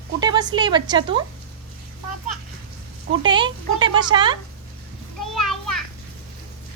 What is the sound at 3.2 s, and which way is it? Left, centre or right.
Speech, centre.